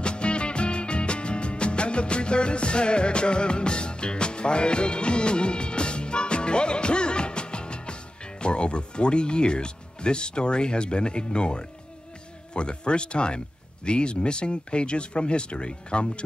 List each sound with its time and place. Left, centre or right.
0.0 s music: left
12.5 s speech: left